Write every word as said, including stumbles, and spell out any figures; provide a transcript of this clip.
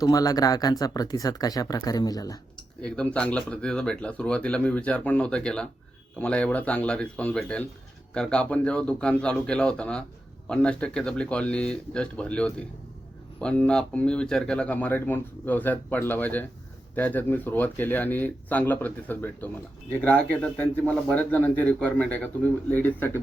तुम्हाला ग्राहकांचा प्रतिसाद कशा प्रकारे मिळाला? एकदम चांगला प्रतिसाद भेटला. सुरुवातीला मी विचार पण नव्हता केला का मला एवढा चांगला रिस्पॉन्स भेटेल, कारण का आपण जेव्हा दुकान चालू केला होता ना, पन्नास टक्केच आपली कॉलनी जस्ट भरली होती. पण आपण मी विचार केला का मराठी माणूस व्यवसायात पडला पाहिजे, त्याच्यात मी सुरुवात केली आणि चांगला प्रतिसाद भेटतो मला. जे ग्राहक येतात त्यांची मला बऱ्याच जणांची रिक्वायरमेंट आहे का तुम्ही लेडीजसाठी.